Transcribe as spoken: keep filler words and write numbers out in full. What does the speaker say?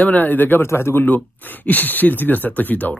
دائما إذا قابلت واحد يقول له إيش الشيء اللي تقدر تعطي فيه دوره؟